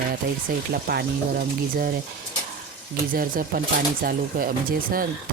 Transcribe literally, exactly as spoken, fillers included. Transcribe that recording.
आता एक साईडला पाणी गरम, गिझर, गिझरचं पण पाणी चालू क म्हणजे असं.